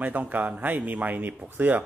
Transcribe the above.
ไม่ต้องการให้มีไมค์หนีบปกเสื้อ